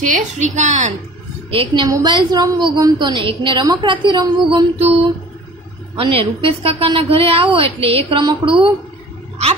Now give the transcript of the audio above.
છે શ્રીકાંત. એકને મોબાઈલ રમવું ગમતો ને એકને રમકડાથી રમવું ગમતું. અને રૂપેશ કાકાના ઘરે આવો એટલે એક રમકડું.